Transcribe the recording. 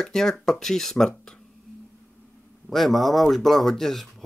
Tak nějak patří smrt. Moje máma už byla hodně,